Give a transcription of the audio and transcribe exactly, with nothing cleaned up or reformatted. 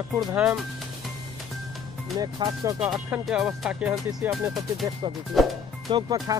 जनकपुर धाम में खास कऽ कऽ अखन के अवस्था केहन छै से अपने सबके देख सकै छी। चौक पर खास।